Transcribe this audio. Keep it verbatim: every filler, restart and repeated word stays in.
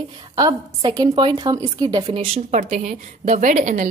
अब second point, हम इसकी डेफिनेशन पढ़ते हैं। The wed.